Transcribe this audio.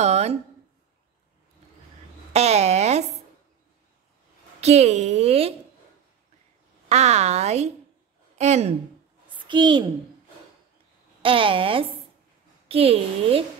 S K I N, skin. S K.